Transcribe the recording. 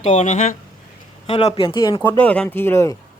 ต่อนะฮะ ให้เราเปลี่ยนที่ encoder ทันทีเลย